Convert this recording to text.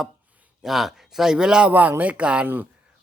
ใช้เวลาว่างในการ